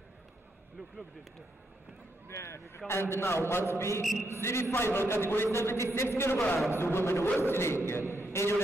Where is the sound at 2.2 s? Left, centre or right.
Left.